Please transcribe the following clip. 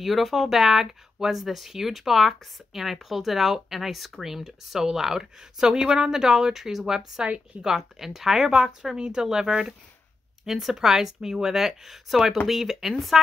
Beautiful bag was this huge box, and I pulled it out and I screamed so loud. So he went on the Dollar Tree's website. He got the entire box for me delivered and surprised me with it. So I believe inside